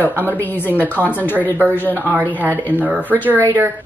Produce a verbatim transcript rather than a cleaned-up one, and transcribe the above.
So I'm gonna be using the concentrated version I already had in the refrigerator.